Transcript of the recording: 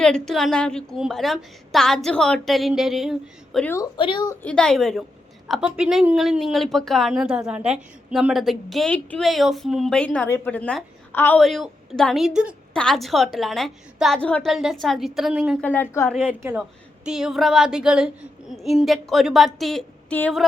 എടുത്ത് കാണുന്ന ഒരു കൂമ്പാരം താജ് ഹോട്ടലിന്റെ ഒരു ഒരു ഒരു ഇതായി വരും. അപ്പോൾ പിന്നെ നിങ്ങളിപ്പോൾ കാണുന്നത് അതാണ്ട് നമ്മുടെ the gate way of Mumbai എന്നറിയപ്പെടുന്ന ആ ഒരു ഇതാണ്. ഇത് താജ് ഹോട്ടലാണ്. താജ് ഹോട്ടലിന്റെ ചരിത്രം നിങ്ങൾക്ക് എല്ലാവർക്കും അറിയാമായിരിക്കുമല്ലോ. തീവ്രവാദികൾ ഇന്ത്യ ഒരുപാട് തീവ്ര.